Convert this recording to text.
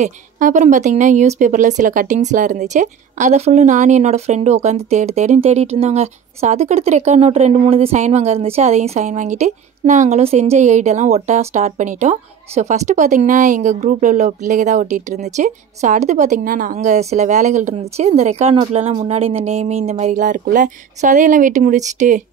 அப்புறம் பார்த்திங்கன்னா நியூஸ் பேப்பரில் சில கட்டிங்ஸ்லாம் இருந்துச்சு. அதை ஃபுல்லும் நானும் என்னோடய ஃப்ரெண்டும் உட்காந்து தேடி தேடின்னு தேடிட்டு இருந்தாங்க. ஸோ அதுக்கடுத்து ரெக்கார்ட் நோட் 2-3 இது சைன் வாங்க இருந்துச்சு. அதையும் சைன் வாங்கிட்டு நாங்களும் செஞ்ச எய்டெல்லாம் ஒட்ட ஸ்டார்ட் பண்ணிட்டோம். ஸோ ஃபஸ்ட்டு பார்த்திங்கன்னா எங்கள் குரூப்பில் உள்ள பிள்ளைங்க தான் ஒட்டிகிட்டு இருந்துச்சு. ஸோ அடுத்து பார்த்திங்கன்னா நாங்கள் சில வேலைகள் இருந்துச்சு. இந்த ரெக்கார்ட் நோட்லலாம் முன்னாடி இந்த நேமு இந்த மாதிரிலாம் இருக்குல்ல, ஸோ அதையெல்லாம் வெட்டி முடிச்சுட்டு.